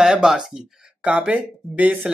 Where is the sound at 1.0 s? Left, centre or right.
Right.